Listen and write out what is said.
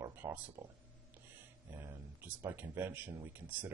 Are possible. And just by convention, we consider